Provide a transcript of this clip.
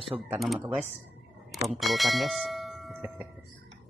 Sug tanom na to guys. Itong pulutan guys.